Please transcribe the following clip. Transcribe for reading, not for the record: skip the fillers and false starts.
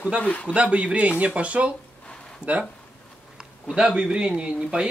Куда бы еврей не пошел, да? Куда бы еврей не поехал,